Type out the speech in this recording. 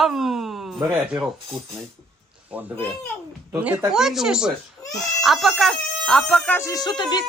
Бери огірок вкусний. Он диви. То Не ти такий хочеш? любиш. А покажи, що тобі.